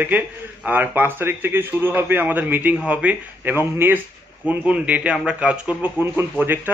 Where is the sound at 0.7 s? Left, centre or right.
Right.